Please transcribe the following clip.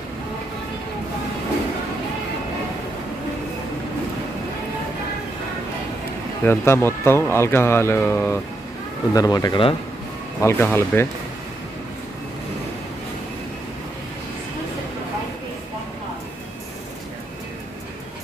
ఇదంతా మొత్తం ఆల్కహాల్ ఉందన్నమాట ఇక్కడ, ఆల్కహాల్ బే.